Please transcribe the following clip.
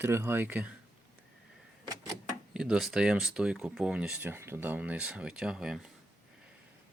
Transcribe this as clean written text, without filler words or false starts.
Три гайки. І достаємо стойку повністю туди вниз, витягуємо.